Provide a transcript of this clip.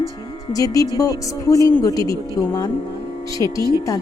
যে দিব্য স্ফুলিঙ্গটি দীপ্যমান, সেটিই তাঁদের।